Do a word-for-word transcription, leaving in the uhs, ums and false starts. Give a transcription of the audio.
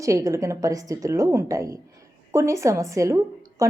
చేయగలిగిన పరిస్థితుల్లో ఉంటాయి. కొన్ని సమస్యలు.